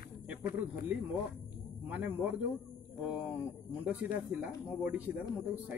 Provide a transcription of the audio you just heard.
ଏପଟରୁ ଧରିଲି, ମୋ ମାନେ ମୋର ଯେଉଁ ମୁଣ୍ଡ ସିଧା ଥିଲା, ମୋ ବଡି ସିଧା, ମୁଁ ତାକୁ ସାଇଡ୍।